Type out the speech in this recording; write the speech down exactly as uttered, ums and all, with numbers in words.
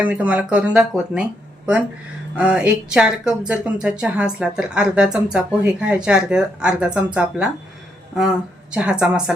मी तुम्हाला करून दाखवत नाही, पण एक चार कप जर तुमचा चहा असला तर अर्धा चमचा पोहे खायच्या अर्धा अर्धा चमचा आपला चहाचा मसाला.